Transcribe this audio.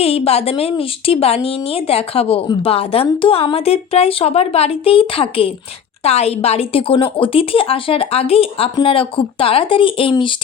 এই বাদামের মিষ্টি বানিয়ে নিয়ে দেখাবো। বাদাম তো আমাদের প্রায় সবার বাড়িতেই থাকে, তাই বাড়িতে কোনো অতিথি আসার আগেই আপনারা খুব তাড়াতাড়ি এই মিষ্টি।